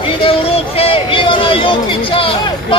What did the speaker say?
Ide u ruke Ivana Jukića.